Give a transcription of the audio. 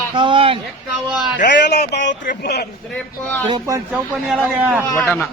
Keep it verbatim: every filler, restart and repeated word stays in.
एकावन्न. एकावन्न. द्या याला भाव त्रेपन्न. त्रेपन्न. त्रेपन्न, चौपन्न याला द्या. वटाणा.